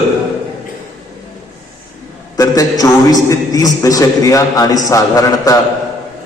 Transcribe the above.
तर त्या 24 ते 30 दशक्रिया आणि साधारणतः.